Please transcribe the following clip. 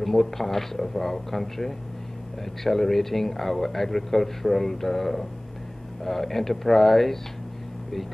Remote parts of our country, accelerating our agricultural enterprise. We